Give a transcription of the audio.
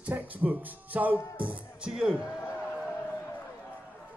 Textbooks. So, to you.